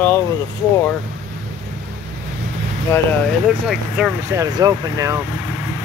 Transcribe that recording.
All over the floor. But it looks like the thermostat is open now.